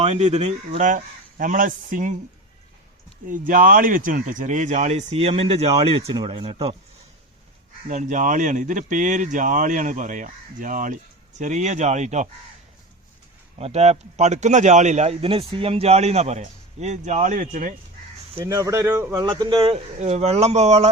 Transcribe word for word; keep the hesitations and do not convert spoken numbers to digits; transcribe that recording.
Joint ഇതിന് ഇവിടെ നമ്മളെ സിങ് ജാളി വെച്ചിട്ടുണ്ട് കേട്ടോ. ചെറിയ ജാളി, സി എമ്മിന്റെ ജാളി വെച്ചിട്ടുണ്ട് ഇവിടെ കേട്ടോ. ഇതാണ് ജാളിയാണ്, ഇതിന്റെ പേര് ജാളിയാണ് പറയാ. ജാളി, ചെറിയ ജാളി കേട്ടോ. മറ്റേ പടുക്കുന്ന ജാളിയില്ല, ഇതിന് സി എം ജാളി എന്നാ പറയാ. ഈ ജാളി വെച്ചിന്. പിന്നെ ഇവിടെ ഒരു വെള്ളത്തിന്റെ ഏഹ്, വെള്ളം പോവാനുള്ള.